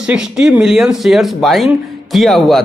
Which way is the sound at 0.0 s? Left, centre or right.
Centre.